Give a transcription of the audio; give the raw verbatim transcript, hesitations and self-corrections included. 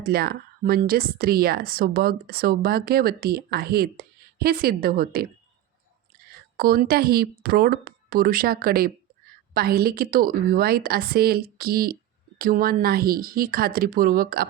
म्हणजेच स्त्रिया सौभाग सौभाग्यवती आहेत हे सिद्ध होते. कोणत्याही प्रौढ पुरुषाकडे पाहिले की तो विवाहित असेल की किंवा नाही ही खात्रीपूर्वक.